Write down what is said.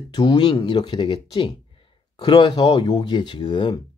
doing 이렇게 되겠지. 그래서 여기에 지금.